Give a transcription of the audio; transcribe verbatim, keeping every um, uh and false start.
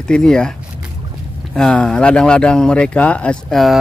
Ini ya, nah, ladang-ladang mereka uh,